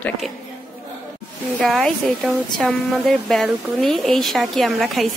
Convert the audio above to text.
এটাকে। গাইস, এটা হচ্ছে আমাদের ব্যালকনি। এই শাকই আমরা খাইছি।